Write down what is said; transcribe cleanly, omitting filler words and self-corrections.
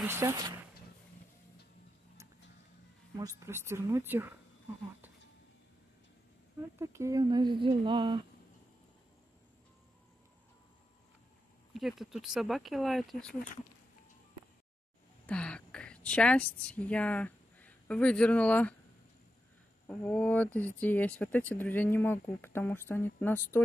Висят. Может, простернуть их. Вот. Вот такие у нас дела. Где-то тут собаки лают, я слышу. Так, часть я выдернула вот здесь. Вот эти, друзья, не могу, потому что они настолько